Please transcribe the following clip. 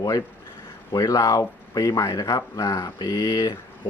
หวยลาวปีใหม่นะครับปี